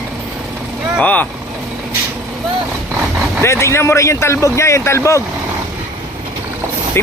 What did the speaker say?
Oh. Tignan mo rin yung talbog niya, yung talbog.